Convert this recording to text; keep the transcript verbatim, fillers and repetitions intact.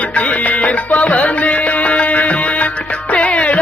தீர்ப்பவனே.